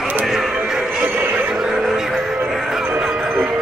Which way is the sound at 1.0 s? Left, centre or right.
Right.